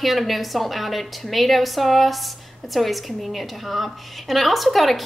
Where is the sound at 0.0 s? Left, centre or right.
Centre.